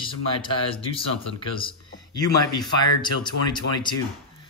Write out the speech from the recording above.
Some Mai Tais, do something, because you might be fired till 2022.